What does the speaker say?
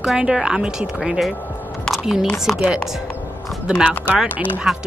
Grinder, I'm a teeth grinder. You need to get the mouth guard and you have to